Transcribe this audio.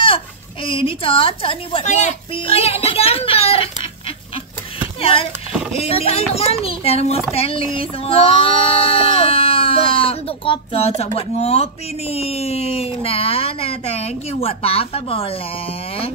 Ini cocok nih buat ngopi. Kayak di gambar. Ya, ini untuk mami. Termos stainless. Wow. Untuk kopi. Cocok buat ngopi nih. Nah, thank you buat papa boleh.